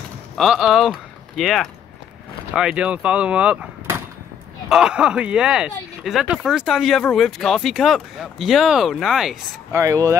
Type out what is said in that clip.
Uh-oh. Yeah. All right, Dylan, follow him up. Oh, yes. Is that the first time you ever whipped coffee cup? Yep. Yo, nice. All right, well, that